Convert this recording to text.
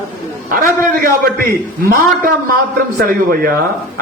అర్హత లేదు కాబట్టి మాట మాత్రం సెలవువయ్యా.